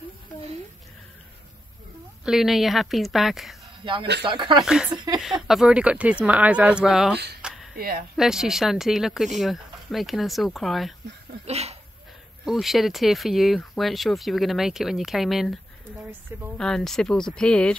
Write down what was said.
Luna, your happy's back. Yeah, I'm going to start crying too. I've already got tears in my eyes as well. Yeah. Bless you, Shanti. Look at you, making us all cry. All shed a tear for you. Weren't sure if you were going to make it when you came in. There is Sybil. And Sybil's appeared.